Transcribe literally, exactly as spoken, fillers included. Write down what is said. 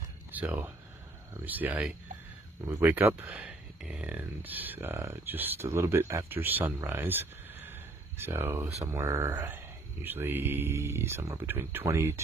So obviously I, when we wake up and uh, just a little bit after sunrise, so somewhere, usually somewhere between twenty.